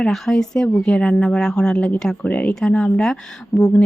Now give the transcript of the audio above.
রাখা হয়েছে বুকের রান্না বাড়া করার লাগি ঠাকুরের। এখানে আমরা বুক।